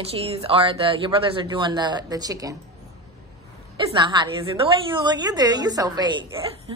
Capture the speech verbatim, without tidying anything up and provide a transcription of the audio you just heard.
Cheese or the, your brothers are doing the, the chicken. It's not hot, is it? The way you look, you do, you so fake.